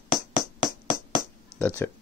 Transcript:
That's it.